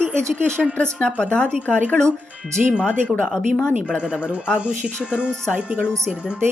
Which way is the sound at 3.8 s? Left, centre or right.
Centre.